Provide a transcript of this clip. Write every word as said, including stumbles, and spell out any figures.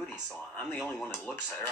Beauty salon. I'm the only one that looks at her.